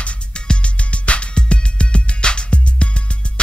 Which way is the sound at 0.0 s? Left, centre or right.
Left.